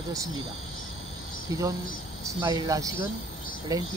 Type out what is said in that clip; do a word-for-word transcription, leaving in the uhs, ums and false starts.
좋습니다. 기존 스마일 라식은 렌티.